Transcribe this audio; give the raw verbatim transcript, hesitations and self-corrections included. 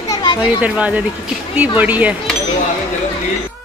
और ये दरवाज़ा देखिए कितनी बड़ी है।